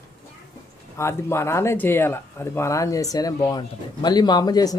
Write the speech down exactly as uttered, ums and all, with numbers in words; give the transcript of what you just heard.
అది మా నాన్నే చేయాలి, అది మా నాన్న చేస్తేనే బాగుంటుంది. మళ్ళీ మా అమ్మ చేసిన.